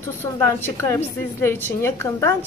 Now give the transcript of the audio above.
Kutusundan çıkarıp sizler için yakından